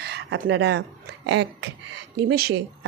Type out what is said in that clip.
আপনারা এক নিমেষে।